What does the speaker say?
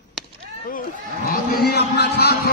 आते ही अपना छाप।